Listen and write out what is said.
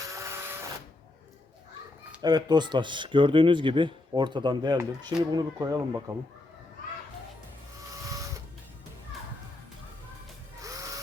Evet dostlar, gördüğünüz gibi ortadan deldim. Şimdi bunu bir koyalım bakalım.